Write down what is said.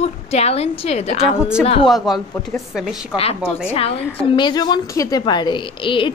Talented. এটা হচ্ছে ভুয়া গল্প, ঠিক আছে, বেশি কথা বলে। মেজবন খেতে পারে।